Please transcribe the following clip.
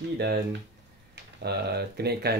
Dan kenaikan.